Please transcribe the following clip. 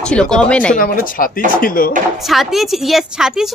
ছিল, কমে নাই। না মানে ছাতি ছিল। ছাতি, ইয়েস, ছাতি।